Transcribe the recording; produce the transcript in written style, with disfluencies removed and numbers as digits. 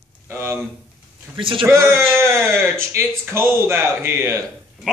Don't be such a birch! It's cold out here.